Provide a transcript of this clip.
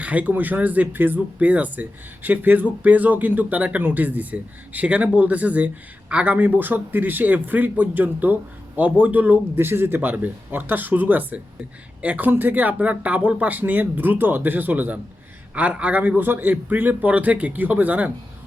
High কমিশনের যে Facebook page আছে, সে ফেসবুক পেজও কিন্তু তারা একটা নোটিশ দিছে। সেখানে বলতেছে যে আগামী বছর 30শে এপ্রিল পর্যন্ত অবৈধ লোক দেশে যেতে পারবে, অর্থাৎ সুযোগ আছে। এখন থেকে আপনারা ট্রাভেল পাস নিয়ে দ্রুত দেশে চলে যান। আর আগামী বছর এপ্রিলের পরে থেকে কি হবে জানেন?